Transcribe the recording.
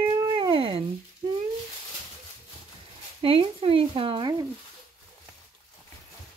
Doing? Hmm? Hey, sweetheart.